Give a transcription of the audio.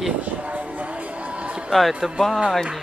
А, это бани.